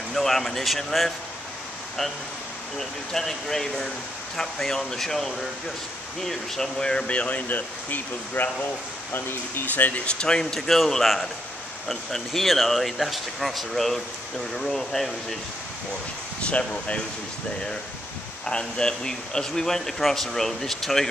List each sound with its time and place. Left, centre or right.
0.1 s speech: centre
2.8 s a man's voice: centre; by 10.0 s left
10.0 s a man's voice: centre
16.4 s speech: left
18.4 s a man's voice: centre